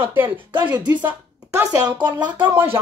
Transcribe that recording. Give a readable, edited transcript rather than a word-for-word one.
Tel. Quand je dis ça, quand c'est encore là, quand moi.